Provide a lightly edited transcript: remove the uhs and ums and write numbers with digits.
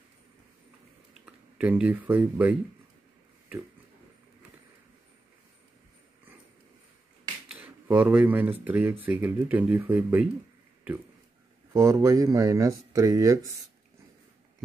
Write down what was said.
25 by 2. 4y minus 3x equal to 25 by 2. 4y minus 3x.